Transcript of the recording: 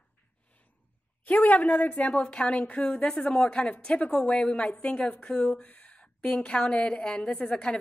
Here we have another example of counting ku. This is a more kind of typical way we might think of ku being counted, and this is a kind of